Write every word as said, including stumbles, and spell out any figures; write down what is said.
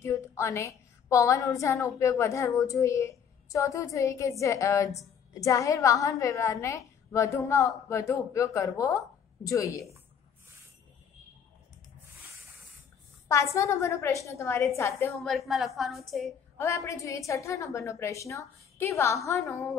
વિદ્યુત અને પવન ઉર્જાનો ઉપયોગ વધારવો જોઈએ. ચોથું જોઈએ કે જાહેર વાહન વ્યવહારને વધુમાં વધુ ઉપયોગ કરવો જોઈએ. પાંચમા નંબરનો પ્રશ્ન તમારે જાતે હોમવર્કમાં લખવાનો છે. હવે આપણે જોઈએ છઠ્ઠા નંબરનો પ્રશ્ન કે વાહનો.